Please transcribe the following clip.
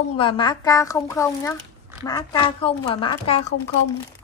Và mã K00 nhá. Mã K0 và mã K00.